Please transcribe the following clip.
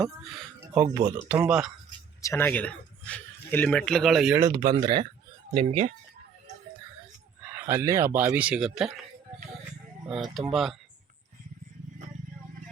ಹೋಗ್ಬೋದು. ತುಂಬ ಚೆನ್ನಾಗಿದೆ. ಇಲ್ಲಿ ಮೆಟ್ಲುಗಳು ಇಳಿದು ಬಂದರೆ ನಿಮಗೆ ಅಲ್ಲಿ ಆ ಬಾವಿ ಸಿಗುತ್ತೆ. ತುಂಬ.